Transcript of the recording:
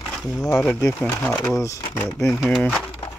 A lot of different Hot Wheels that have been here.